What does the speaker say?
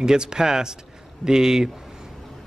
Gets past the